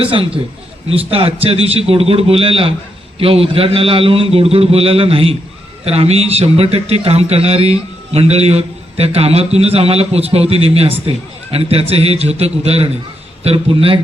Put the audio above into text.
सांगतोय, नुसता आजच्या दिवशी गोडगोड बोलायला किंवा उद्घाटनाला आलो म्हणून गोडगोड बोलायला नाही, तर आम्ही 100% काम करणारी मंडळी आहोत. त्या कामातूनच आम्हाला पोचपावती नेहमी असते आणि त्याचं हे द्योतक उदाहरण आहे. तर पुन्हा एकदा.